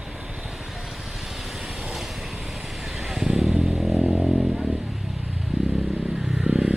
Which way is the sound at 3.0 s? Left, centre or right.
Centre.